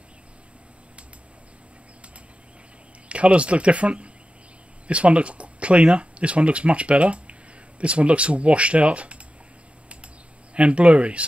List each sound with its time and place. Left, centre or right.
3.1 s speech: right
10.5 s speech: right